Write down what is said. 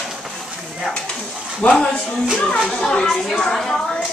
What high school you go to, Shadeja?